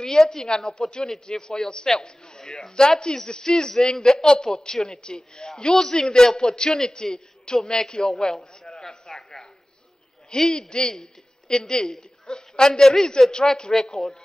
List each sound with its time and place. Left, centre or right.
0.0 s a man's voice: centre
8.7 s a sound: centre
10.3 s a man's voice: centre